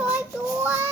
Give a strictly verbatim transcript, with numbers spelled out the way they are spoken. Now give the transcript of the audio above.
ด้วย